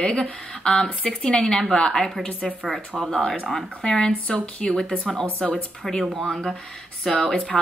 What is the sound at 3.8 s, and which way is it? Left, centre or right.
Speech, centre.